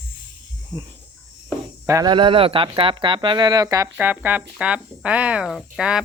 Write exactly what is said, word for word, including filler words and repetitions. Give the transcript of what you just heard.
ไปแล้วแล้วแล้วกลับกลับกลับแล้วแล้วกลับกลับกลับกลับอ้าวกลับ